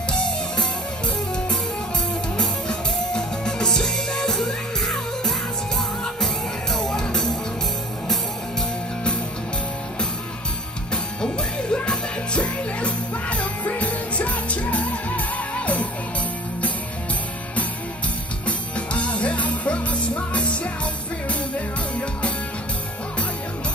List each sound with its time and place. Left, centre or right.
0.1 s music: centre
2.7 s music: centre
11.1 s music: centre
18.9 s music: left